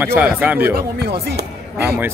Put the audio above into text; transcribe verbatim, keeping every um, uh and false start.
Machala, cambio. Vamos, mijo, así. Vamos.